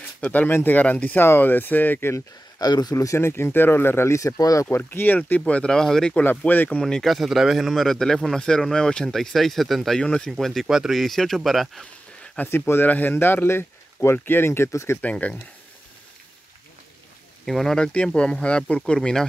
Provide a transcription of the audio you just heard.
Totalmente garantizado. Desee que el AgroSoluciones Quintero le realice poda o cualquier tipo de trabajo agrícola, puede comunicarse a través del número de teléfono 0986 71 54 18 para así poder agendarle cualquier inquietud que tengan. En honor al tiempo vamos a dar por culminado.